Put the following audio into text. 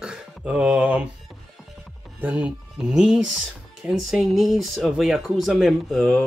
The niece, can say niece of a Yakuza member.